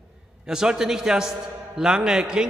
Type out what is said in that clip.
Er sollte nicht erst lange